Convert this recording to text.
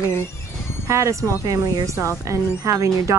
Having had a small family yourself and having your